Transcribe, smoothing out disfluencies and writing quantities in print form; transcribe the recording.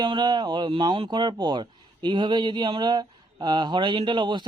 আমরা মাউন্ট করার পর এইভাবে যদি আমরা হরাইজন্টাল অবস্থায়।